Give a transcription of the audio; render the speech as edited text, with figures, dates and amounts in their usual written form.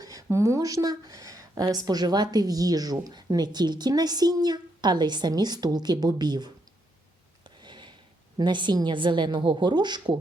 Можна споживати в їжу не тільки насіння, але й самі стулки бобів. Насіння зеленого горошку.